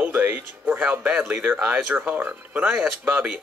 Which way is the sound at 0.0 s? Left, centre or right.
Right.